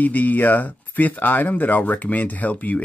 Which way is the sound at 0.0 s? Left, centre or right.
Left.